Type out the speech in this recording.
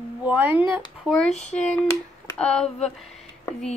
One portion of the